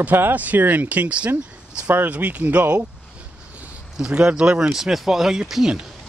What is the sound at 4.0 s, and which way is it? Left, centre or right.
Speech, centre.